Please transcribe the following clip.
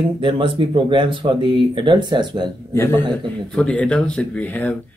There must be programs for the adults as well. Yeah, for the adults that we have.